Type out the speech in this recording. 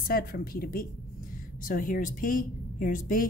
Said from P to B. So here's P, here's B.